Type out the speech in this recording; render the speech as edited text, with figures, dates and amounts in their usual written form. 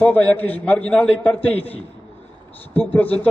Jakiejś marginalnej partyjki z półprocentowej.